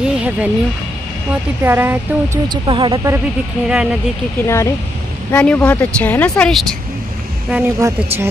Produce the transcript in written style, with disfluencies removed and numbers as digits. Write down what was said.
ये है वेन्यू, बहुत ही प्यारा है। तो ऊंचे ऊंचे पहाड़ पर भी दिख नहीं रहा है नदी के किनारे। वेन्यू बहुत अच्छा है ना सरिष्ठ, वेन्यू बहुत अच्छा है।